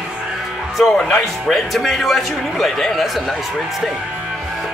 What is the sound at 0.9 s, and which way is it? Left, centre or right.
Speech, centre.